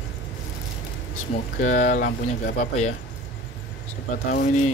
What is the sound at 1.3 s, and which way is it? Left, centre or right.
Speech, left.